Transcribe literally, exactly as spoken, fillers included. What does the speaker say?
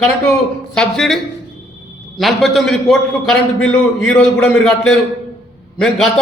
Current subsidy నలభై తొమ్మిది కోట్లు కరెంటు బిల్లు ఈ రోజు కూడా మీరు కట్టలేదు. మేము గత.